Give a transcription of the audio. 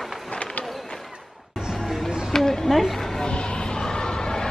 No?